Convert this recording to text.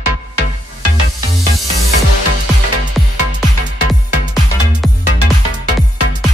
(no speech)